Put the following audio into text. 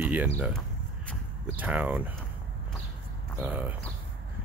In the town.